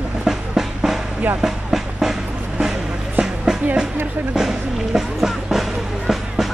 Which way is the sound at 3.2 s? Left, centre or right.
Centre.